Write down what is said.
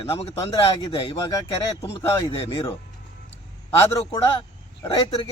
ನಮಗೆ ತೊಂದರೆ ಆಗಿದೆ. ಇವಾಗ ಕೆರೆ ತುಂಬುತ್ತಾ ಇದೆ ನೀರು. ಆದರೂ ಕೂಡ ರೈತರಿಗೆ.